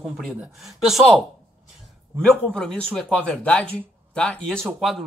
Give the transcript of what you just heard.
Cumprida. Pessoal, o meu compromisso é com a verdade, tá? E esse é o quadro.